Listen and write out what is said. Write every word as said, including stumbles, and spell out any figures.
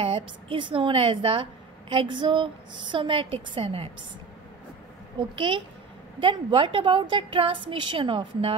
Is known as the axosomatic synapse. Okay, then what about the transmission of nerve?